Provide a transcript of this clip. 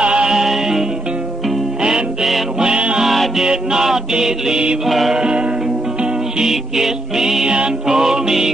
And then when I did not believe her, she kissed me and told me.